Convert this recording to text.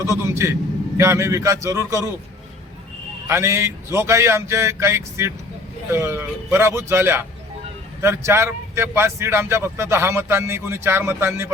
करतो तुमची की आम्ही विकास जरूर करू आणि जो काही आमचे काही सीट पराभूत झाल्या तर 4 ते 5 सीट आमच्या फक्त 10 मतांनी, कोणी 4 मतांनी.